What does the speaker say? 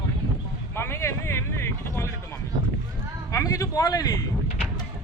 মামিকে এমনি এমনি কিছু বলেনি তো মামি, মামি কিছু বলেনি।